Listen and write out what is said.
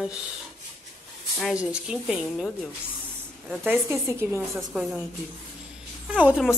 Ai, gente, que empenho, meu Deus. Eu até esqueci que vinham essas coisas no pio. A outra.